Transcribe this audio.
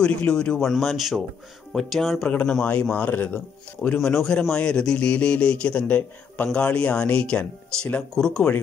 ഒരിക്കലും ഒരു one man show, ഒറ്റയാൾ പ്രകടനമായി മാറരുത്. ഒരു മനോഹരമായ രതിലീലയിലേക്ക് തന്റെ പങ്കാളിയെ ആനയിക്കാൻ ചില കുറുക്കു വഴികൾ.